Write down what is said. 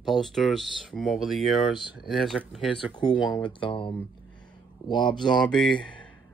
Posters from over the years. And here's a cool one with Rob Zombie.